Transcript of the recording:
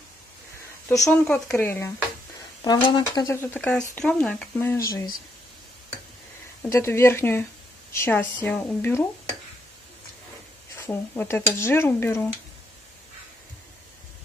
Тушенку открыли. Правда, она какая-то тут такая стрёмная, как моя жизнь. Вот эту верхнюю часть я уберу. Фу, вот этот жир уберу.